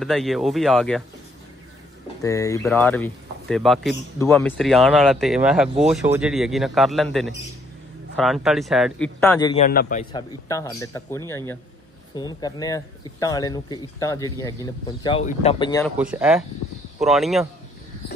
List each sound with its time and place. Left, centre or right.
0.0 s speech: centre
2.2 s speech: centre
9.2 s speech: centre
9.6 s a man's voice: left
10.1 s speech: centre
15.8 s speech: centre